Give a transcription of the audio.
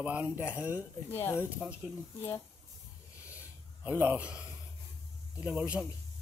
Var nogen, der havde transkønnet? Ja. Hold da op. Det er da voldsomt.